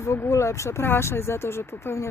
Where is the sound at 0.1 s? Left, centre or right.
Left.